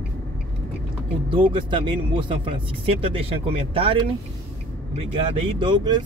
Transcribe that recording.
O Douglas também no Morro São Francisco, sempre tá deixando comentário, né? Obrigado aí, Douglas.